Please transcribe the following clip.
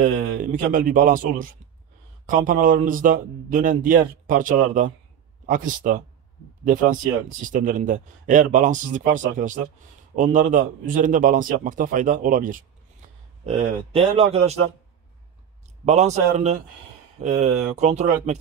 Mükemmel bir balans olur. Kampanalarınızda dönen diğer parçalarda, akısta, diferansiyel sistemlerinde eğer balanssızlık varsa arkadaşlar, onları da üzerinde balans yapmakta fayda olabilir. Değerli arkadaşlar, balans ayarını kontrol etmekte.